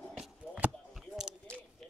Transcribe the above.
Joined by the hero of the game.